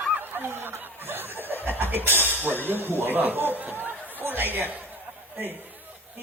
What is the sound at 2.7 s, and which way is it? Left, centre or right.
Speech, right.